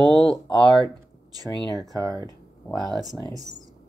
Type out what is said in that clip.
Full art trainer card. Wow, that's nice.